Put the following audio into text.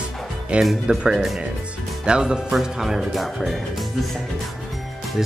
And the prayer hands. That was the first time I ever got prayer hands. This is the second time.